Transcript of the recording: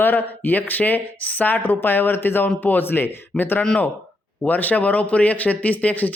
दर 160 रुपयावरती जाऊन पोहोचले. मित्रांनो, वर्षभरापूर्वी 130 ते एकशे